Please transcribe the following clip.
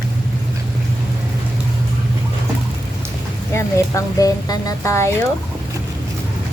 Yan, may pangbenta na tayo.